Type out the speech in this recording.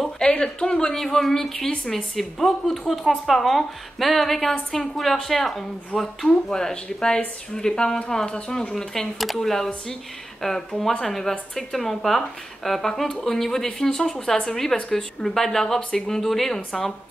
Elle tombe au niveau mi-cuisse, mais c'est beaucoup trop transparent. Même avec un string couleur chair, on voit tout. Voilà, je vous l'ai pas montré en insertion, donc je vous mettrai une photo là aussi. Pour moi, ça ne va strictement pas. Par contre, au niveau des finitions, je trouve ça assez joli parce que le bas de la robe, c'est gondolé, donc ça